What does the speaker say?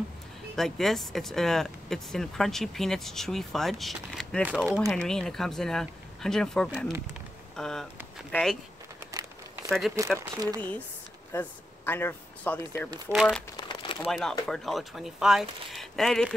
Like this, it's in crunchy peanuts chewy fudge, and it's O. Henry, and it comes in a 104 gram bag. So I did pick up two of these because I never saw these there before, and why not for $1.25. Then I did pick